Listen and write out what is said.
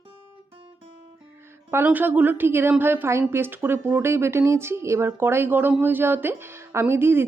পালং শাকগুলো ঠিক এরমভাবে ফাইন পেস্ট করে পুরোটাই বেটে নিয়েছি। এবার কড়াই গরম হয়ে যাওয়াতে আমি দিয়ে দিচ্ছি।